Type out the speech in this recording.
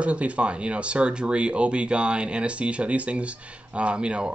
Perfectly fine. You know, surgery, OB-GYN, anesthesia, these things, you know,